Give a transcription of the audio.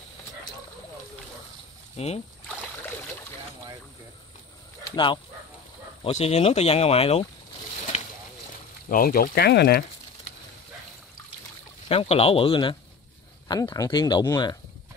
Ừ. Đâu? Ủa sao nước tao văng ra ngoài luôn? Rồi con chuột cắn rồi nè. Cắn có lỗ bự rồi nè. Thánh thằng thiên đụng mà.